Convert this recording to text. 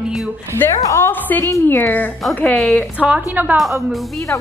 You. They're all sitting here, okay, talking about a movie that